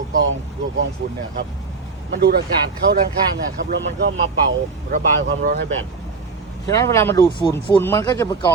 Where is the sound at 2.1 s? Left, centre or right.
Right.